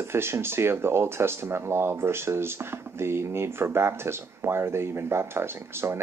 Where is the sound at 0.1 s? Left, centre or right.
Right.